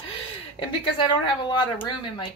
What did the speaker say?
And because I don't have a lot of room in my